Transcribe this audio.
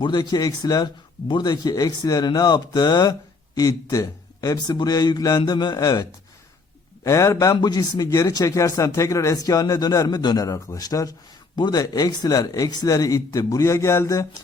Buradaki eksiler buradaki eksileri ne yaptı? İtti. Hepsi buraya yüklendi mi? Evet. Eğer ben bu cismi geri çekersem tekrar eski haline döner mi? Döner arkadaşlar. Burada eksiler eksileri itti. Buraya geldi.